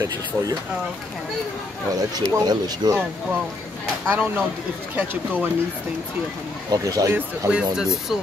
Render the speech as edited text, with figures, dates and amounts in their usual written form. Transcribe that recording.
Pictures for you. Okay. Oh, that's it. Well, that looks good. Oh, well, I don't know if ketchup go in these things here, honey. Okay, so how you gonna do it?